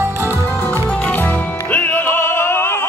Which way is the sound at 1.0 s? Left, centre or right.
Left.